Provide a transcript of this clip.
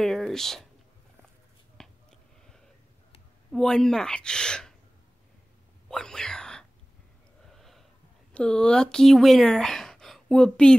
One match. One winner. The lucky winner will be